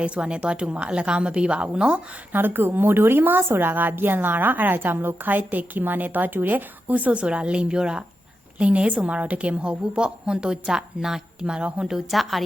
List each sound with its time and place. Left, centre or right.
0.0 s a woman's voice: centre
2.3 s a woman's voice: right; by 12.5 s centre